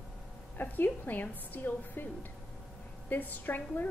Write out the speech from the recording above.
A few plants steal food. This strangler